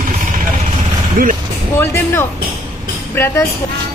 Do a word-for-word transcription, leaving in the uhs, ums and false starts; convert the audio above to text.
Hold them no. Brothers.